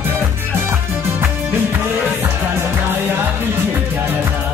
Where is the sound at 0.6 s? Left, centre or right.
Right.